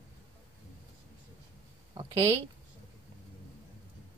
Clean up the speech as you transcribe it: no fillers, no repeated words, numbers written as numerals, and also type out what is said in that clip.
Ok?